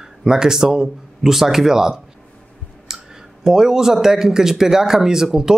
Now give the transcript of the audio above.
Na questão do saque velado. Bom, eu uso a técnica de pegar a camisa com todo